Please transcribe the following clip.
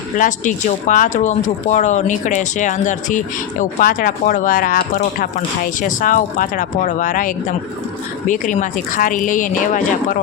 Plastic જેવું પાતળું અમથું પડ નીકળે છે અંદરથી, એવું પાતળા પડવાળા આ પરોઠા પણ થાય છે. સાવ પાતળા પડવાળા, એકદમ બેકરીમાંથી ખારી લઈએ ને એવા જ આ પરોઠા.